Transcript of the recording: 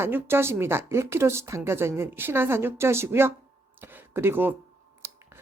육젓입니다. 1kg씩 담겨져 있는 신안산 육젓이고요. 그리고